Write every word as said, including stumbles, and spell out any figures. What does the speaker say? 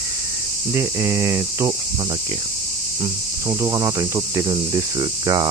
で、えーと、なんだっけ。うん、その動画の後に撮ってるんですが、